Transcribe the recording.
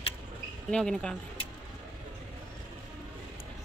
नहीं होगी, निकाल।